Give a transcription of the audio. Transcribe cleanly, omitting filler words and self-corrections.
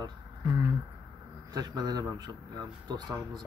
Tək mən eləməmişəm. Yəni dostlarımız.